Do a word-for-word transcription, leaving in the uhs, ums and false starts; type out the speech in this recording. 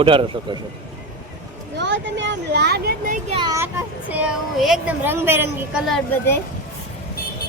વધારે શકે છે. જો તમે આમ લાગે જ નહીં કે આ આકાશ છે એવું, એકદમ રંગબેરંગી કલર બધે.